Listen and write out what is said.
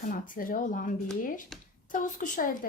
Kanatları olan bir tavus kuşu elde.